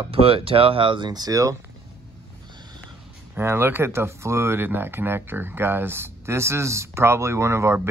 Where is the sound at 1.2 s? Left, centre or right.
Right.